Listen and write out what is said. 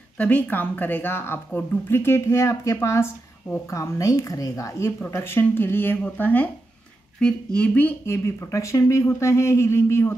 तभी काम करेगा। आपको डुप्लीकेट है आपके पास, वो काम नहीं करेगा। ये प्रोटेक्शन के लिए होता है। फिर ये भी प्रोटेक्शन भी होता है, हीलिंग भी होता।